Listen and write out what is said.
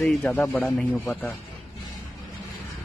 ज़्यादा बड़ा नहीं हो पाता।